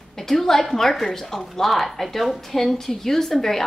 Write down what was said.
I do like markers a lot. I don't tend to use them very